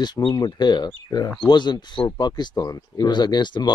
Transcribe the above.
This movement here wasn't for Pakistan. It was against the